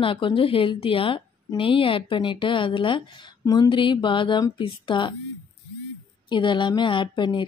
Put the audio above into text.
நான் கொஞ்சம் ஹெல்த்தியாக நெய் ஆட் பண்ணிவிட்டு அதில் முந்திரி, பாதாம், பிஸ்தா இதெல்லாமே ஆட் பண்ணியிருக்கேன்.